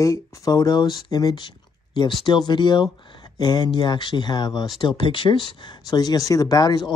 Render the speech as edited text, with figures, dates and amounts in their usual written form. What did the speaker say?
Photos, image, you have still video, and you actually have still pictures. So as you can see, the battery's